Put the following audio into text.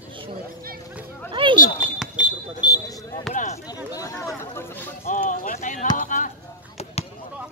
Shoot. Ay! Oh, wala. Oh, wala tayong hawak ha.